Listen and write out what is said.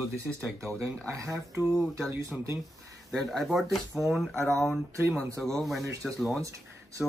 So this is Tech Dawood, and I have to tell you something that I bought this phone around 3 months ago when it's just launched. So